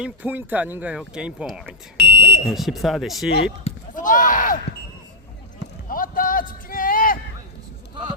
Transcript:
게임 포인트 아닌가요? 게임 포인트. 네, 14 대 10. 나왔다, 집중해.